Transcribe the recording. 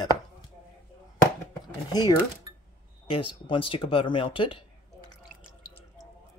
And here is one stick of butter melted.